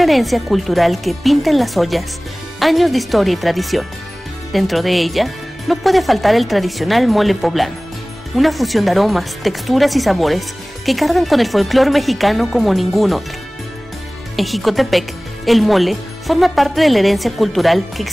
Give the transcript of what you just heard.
Herencia cultural que pinta en las ollas años de historia y tradición. Dentro de ella no puede faltar el tradicional mole poblano, una fusión de aromas, texturas y sabores que cargan con el folclore mexicano como ningún otro. En Xicotepec, el mole forma parte de la herencia cultural que